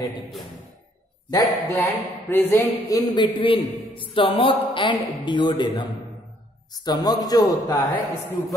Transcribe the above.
Gland. That gland present in between stomach and duodenum. Stomach जो होता है इसके ऊपर।